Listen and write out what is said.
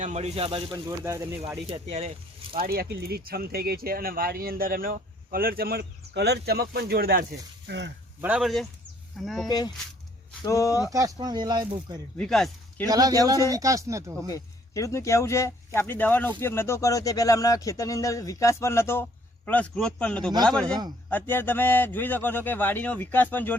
મળ્યું છે. આ બાજુ પણ જોરદાર તેમની વાડી છે. અત્યારે વાડી આખી લીલી છમ થઈ ગઈ છે અને વાડીની અંદર એમનો કલર ચમક પણ જોરદાર છે. બરાબર છે? અને ઓકે, તો વિકાસ પણ વેલાએ બહુ કર્યો. વિકાસ ખેડૂતનું કહેવું પેલા વેલાનો છે વિકાસ નતો. ઓકે, ખેડૂતનું કહેવું છે કે આપણી દવાનો ઉપયોગ નતો કર્યો તે પહેલા એમના ખેતરની અંદર વિકાસ પણ નતો, પ્લસ ગ્રોથ પણ નતો. બરાબર છે? હા. અત્યારે તમે જોઈ શકો છો કે વાડીનો વિકાસ પણ જોરદાર.